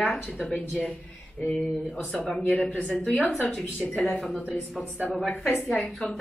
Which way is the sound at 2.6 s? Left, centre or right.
Left.